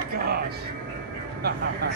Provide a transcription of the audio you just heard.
Gosh.